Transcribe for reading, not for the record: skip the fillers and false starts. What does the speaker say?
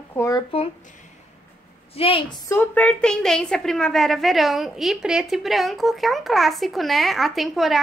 Corpo. Gente, super tendência primavera-verão e preto e branco, que é um clássico, né? Atemporal.